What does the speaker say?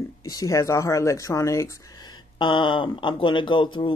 She has all her electronics. I'm going to go through.